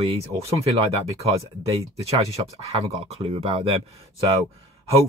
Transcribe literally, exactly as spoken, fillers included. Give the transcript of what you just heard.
Or something like that, because they the charity shops haven't got a clue about them. So hopefully.